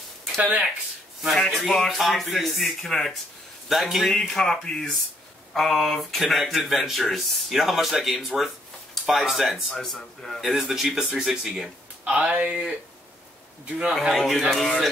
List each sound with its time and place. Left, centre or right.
0.4 s speech: right
1.3 s speech: centre
3.6 s speech: centre
4.1 s speech: centre
9.8 s speech: centre
12.0 s speech: right
13.9 s speech: centre